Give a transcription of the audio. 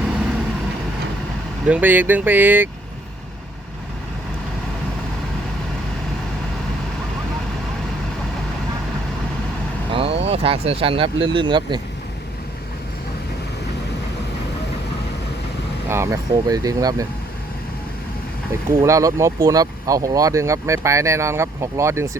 ดึงไปอีกดึงไปอีก อ๋อทางเซนชันครับลื่นๆครับนี่ แมคโครไปดึงครับเนี่ย ไปกู้แล้วรถโมปูนครับเอา6ล้อดึงครับไม่ไปแน่นอนครับ6ล้อดึง